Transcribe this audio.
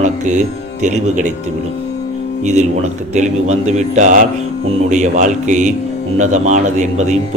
உனக்கு தெளிவு கிடைத்துவிடும். இதில் உனக்கு தெளிவு வந்துவிட்டால் உன்னுடைய வாழ்க்கை உன்னதமானது என்பதையும்.